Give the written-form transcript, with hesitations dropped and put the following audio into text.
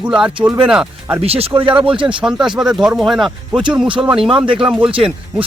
আর চলবে না। আর বিশেষ করে যারা বলছেন সন্ত্রাসবাদের ধর্ম হয় না, প্রচুর মুসলমান ইমাম দেখলাম বলছেন।